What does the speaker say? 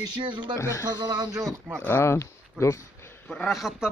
Неше жылдан бері тазалаған жоқ едік мына. Дұрыс. Бір рахаттанып.